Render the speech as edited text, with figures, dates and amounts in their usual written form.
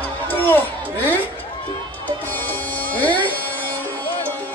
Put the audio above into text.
Wah, eh? Eh?